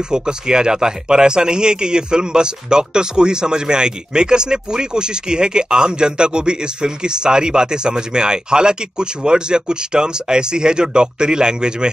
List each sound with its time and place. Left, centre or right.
0.1 s a man's voice: right